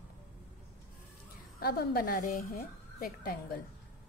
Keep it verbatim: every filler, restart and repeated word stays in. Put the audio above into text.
अब हम बना रहे हैं रेक्टेंगल।